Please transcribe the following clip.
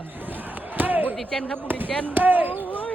บุตรดีเจนครับบุตรดีเจนโอ้